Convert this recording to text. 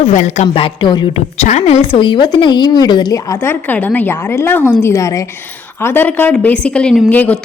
Welcome back to our YouTube channel. So ಇವತ್ತಿನ ಈ ವಿಡಿಯೋದಲ್ಲಿ ಆಧಾರ್ ಕಾರ್ಡನ್ನು ಯಾರೆಲ್ಲ ಹೊಂದಿದ್ದಾರೆ, ಆಧಾರ್ ಕಾರ್ಡ್ ಬೇಸಿಕಲಿ ನಿಮಗೆ ಗೊತ್ತು.